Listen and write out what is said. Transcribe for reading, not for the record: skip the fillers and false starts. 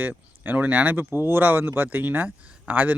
என்னோடய நினைப்பு பூரா வந்து பார்த்திங்கன்னா அது.